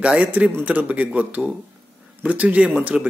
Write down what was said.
ಗಾಯತ್ರಿ ಮಂತ್ರದ ಬಗ್ಗೆ ಗೊತ್ತು, ಮೃತ್ಯುಂಜಯ ಮಂತ್ರದ ಬಗ್ಗೆ.